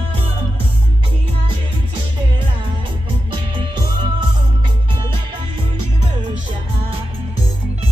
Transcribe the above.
King of them to their life. Oh, the love of universal.